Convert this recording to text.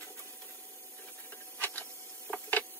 (no speech)